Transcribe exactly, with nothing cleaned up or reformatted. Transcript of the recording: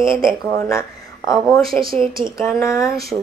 দেখো না। অবশেষে ঠিকানা।